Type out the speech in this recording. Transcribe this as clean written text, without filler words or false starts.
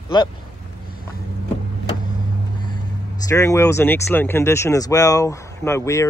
Lip. Steering wheel's in excellent condition as well. No wear.